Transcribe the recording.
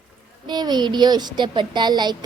എന്റെ വീഡിയോ ഇഷ്ടപ്പെട്ടാൽ ലൈക്ക്.